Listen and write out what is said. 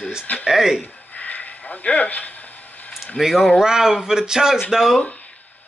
Hey. I guess. Nigga gonna ride for the Chucks though.